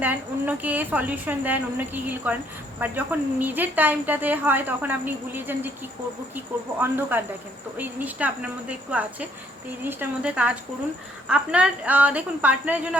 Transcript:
দেন, অন্যকে সলিউশন দেন, অন্যকে হিল করেন, বাট যখন নিজের টাইমটাতে হয় তখন আপনি গুলিয়ে যান যে কী করবো কী করবো, অন্ধকার দেখেন। তো এই জিনিসটা আপনার মধ্যে একটু আছে, তো এই জিনিসটার মধ্যে কাজ করুন। আপনার দেখুন পার্টনারের জন্য।